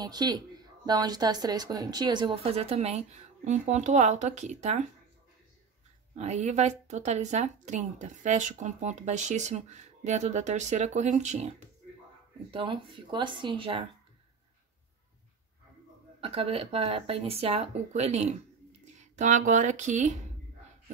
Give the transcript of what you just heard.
Aqui, da onde tá as três correntinhas, eu vou fazer também um ponto alto aqui, tá? Aí, vai totalizar 30. Fecho com ponto baixíssimo dentro da terceira correntinha. Então, ficou assim já. Acabei pra iniciar o coelhinho. Então, agora aqui, eu